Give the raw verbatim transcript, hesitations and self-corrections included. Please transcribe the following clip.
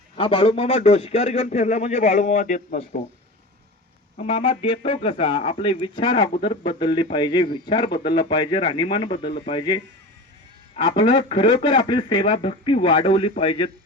हा बाळूमामा डोसक्यावर घेऊन फिरला म्हणजे बाळूमामा देत नसतो. मामा देतो कसा? आपले विचार अगोदर बदलले पाहिजे, विचार बदलला पाहिजे, राहणीमान बदललं पाहिजे, आपलं खरोखर आपली सेवा भक्ती वाढवली पाहिजे.